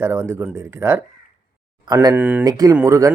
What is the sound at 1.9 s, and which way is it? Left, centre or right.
Speech, right.